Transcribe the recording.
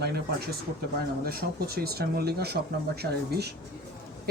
অনলাইনে পারচেস করতে পারেন। আমাদের শপ হচ্ছে eastern Mallika, shop number 4-20।